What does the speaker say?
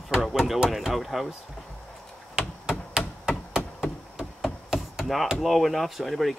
For a window in an outhouse. Not low enough so anybody